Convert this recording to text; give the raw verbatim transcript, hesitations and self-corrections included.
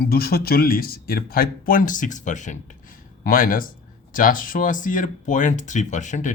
দুশো চল্লিশ এর five point six percent minus চারশো আশি এর point three percent.